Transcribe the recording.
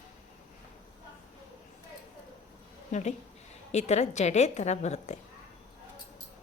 ನೋಡಿ, ಈ ಥರ ಜಡೆ ಥರ ಬರುತ್ತೆ.